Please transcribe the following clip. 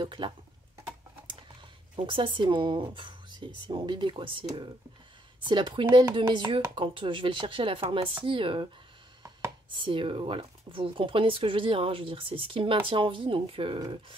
Là. Donc ça, c'est mon bébé, quoi. C'est la prunelle de mes yeux. Quand je vais le chercher à la pharmacie, c'est voilà. Vous comprenez ce que je veux dire, hein. Je veux dire, c'est ce qui me maintient en vie. Donc.